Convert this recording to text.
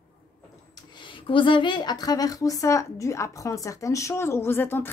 Que vous avez, à travers tout ça, dû apprendre certaines choses, ou vous êtes en